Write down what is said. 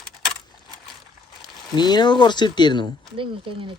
മീനൊക്കെ കുറച്ച് കിട്ടിയിരുന്നു. ഇത് നിങ്ങൾക്ക് എങ്ങനെ?